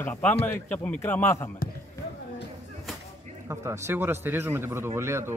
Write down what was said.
Αγαπάμε και από μικρά μάθαμε. Αυτά. Σίγουρα στηρίζουμε την πρωτοβουλία του.